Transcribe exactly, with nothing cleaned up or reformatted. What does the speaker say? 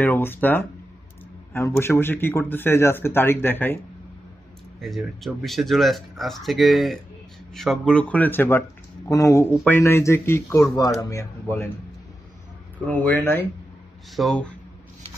অবস্থা। আমি বসে বসে কি করতেছে, এই যে আজকে তারিখ দেখাই, এই যে চব্বিশে জুলাই আজ থেকে সবগুলো খুলেছে, বাট কোনো উপায় নাই যে কি করবো আর আমি এখন বলেন, কোনো ওয়ে নাই। সো।